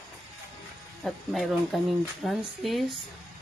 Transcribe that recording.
At mayroon kaming Francis.